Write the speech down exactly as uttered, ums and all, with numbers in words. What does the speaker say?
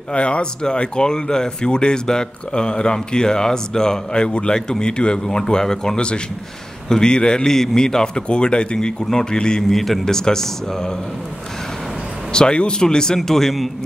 I asked, I called a few days back, uh, Ramki, I asked, uh, I would like to meet you if we want to have a conversation. Because we rarely meet after COVID, I think we could not really meet and discuss. Uh, so I used to listen to him.